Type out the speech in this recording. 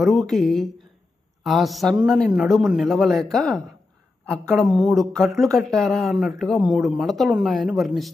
బరువుకి ఆ సన్నని నడుము నిలవలేక అక్కడ మూడు కట్లు కట్టారా అన్నట్టుగా మూడు మడతలున్నాయని వర్ణిస్తారు.